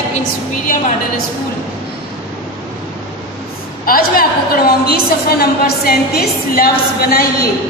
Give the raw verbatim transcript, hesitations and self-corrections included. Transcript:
In Superior Model School. आज मैं आपको करवाऊंगी सफ़ा नंबर सैंतीस, लफ्ज़ बनाइए।